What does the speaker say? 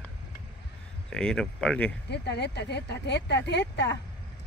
자, 이름 빨리. 됐다, 됐다, 됐다, 됐다, 됐다.